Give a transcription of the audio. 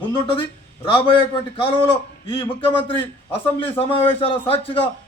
ముందుంటుంది. రాబోయేటువంటి కాలంలో ఈ ముఖ్యమంత్రి అసెంబ్లీ సమావేశాల సాక్షిగా